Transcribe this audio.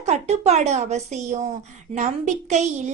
கட்டுப்பாடு அவசியம். நம்பிக்கை.